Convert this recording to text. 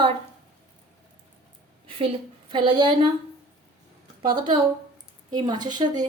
আর ফেলা যায় না, পাতাটাও এই মাছের সাথে।